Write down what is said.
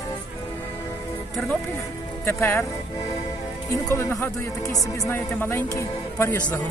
Тернопіль тепер інколи нагадує такий собі, знаєте, маленький Париж.